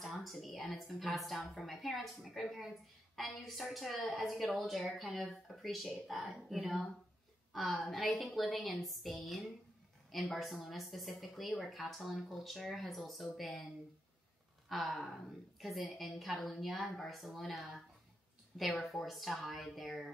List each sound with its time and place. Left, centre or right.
0.0 s a sound: centre
0.6 s speech: centre
7.5 s speech: centre
14.7 s speech: centre